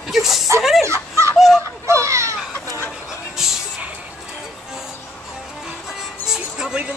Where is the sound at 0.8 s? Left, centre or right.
Right.